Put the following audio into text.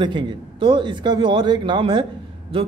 देखेंगे। तो इसका भी और एक नाम है जो।